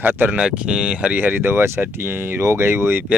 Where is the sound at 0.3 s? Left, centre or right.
Centre; by 3.0 s right.